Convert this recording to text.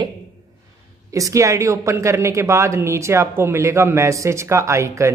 इसकी ID open करने के बाद नीचे आपको मिलेगा मैसेज का आइकन।